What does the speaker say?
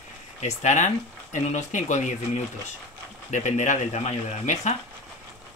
Estarán en unos 5 o 10 minutos. Dependerá del tamaño de la almeja.